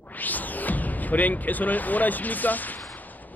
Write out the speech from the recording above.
혈행 개선을 원하십니까?